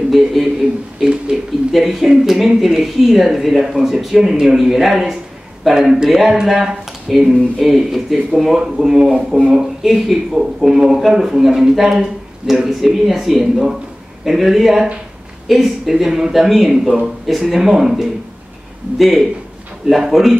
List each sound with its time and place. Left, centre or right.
0.1 s a man's voice: centre
0.9 s a sound: centre
1.3 s speech: centre